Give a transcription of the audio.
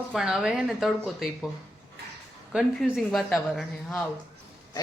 પણ હવે હે ને તડકો તઈપો, કન્ફ્યુઝિંગ વાતાવરણ હે હાવ.